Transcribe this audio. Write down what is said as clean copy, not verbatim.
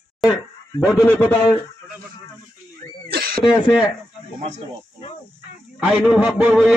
বৰদলৈ পথাৰ আছে আইনুল হক বৰবৰীয়া।